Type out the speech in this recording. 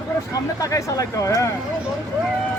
সামনে তাকাই চালাইতে হয়। হ্যাঁ।